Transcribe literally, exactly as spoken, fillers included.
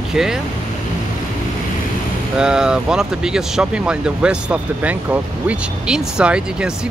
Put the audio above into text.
Okay. Uh, one of the biggest shopping mall in the west of the Bangkok, which inside you can see.